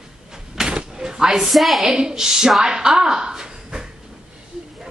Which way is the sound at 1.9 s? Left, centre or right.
Centre.